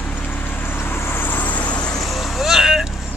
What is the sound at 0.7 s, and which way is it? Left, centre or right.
Vehicle, left.